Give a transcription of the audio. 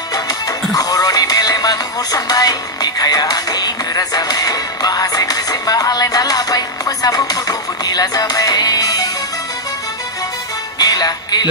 खर'नि मेलेमा नुहरसनबाय, बिखाया आंनि गोरा जाबाय, बाहासे खोजिमा आलायना लाबाय, मोसा मुफुरखौबो गिला जाबाय। गिला।